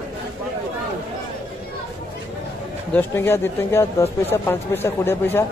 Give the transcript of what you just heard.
10 ଟଙ୍କିଆ, 2 ଟଙ୍କିଆ, 10 ପଇସା, 5 ପଇସା, 20 ପଇସା।